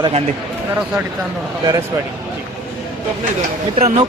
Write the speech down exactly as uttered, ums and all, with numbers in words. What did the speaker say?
कांदे? दरसवाडी, चांदवड. दरसवाडी, ठीक. मित्रांनो.